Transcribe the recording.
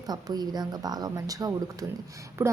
పప్పు ఈ విధంగా బాగా మంచిగా ఉడుకుతుంది. ఇప్పుడు.